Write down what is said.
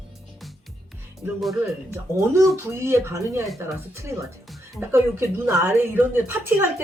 이런 거를 이제 어느 부위에 바르냐에 따라서 틀린 것 같아요. 약간 이렇게 눈 아래 이런 데 파티 갈 때.